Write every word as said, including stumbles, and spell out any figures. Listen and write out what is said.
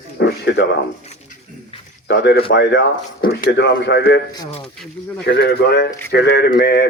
খুরশিদ আলম, তাদের বাইরা খুরশিদ আলম সাহেবের ছেলের ঘরে ছেলের মেয়ে।